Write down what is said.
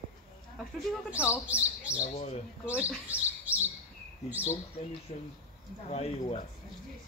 Hast du die so getauft? Jawohl. Gut. Die kommt nämlich schon 3 Uhr.